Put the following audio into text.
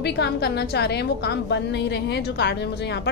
भी काम करना चाह रहे हैं वो काम बन नहीं रहे हैं, जो कार्ड में मुझे यहाँ पर।